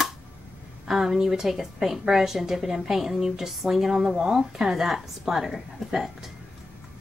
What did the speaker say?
And you would take a paintbrush and dip it in paint, and then you would just sling it on the wall, kind of that splatter effect.